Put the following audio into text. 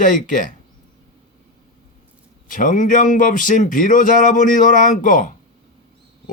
있게 청정법신 비로자라분이 돌아앉고.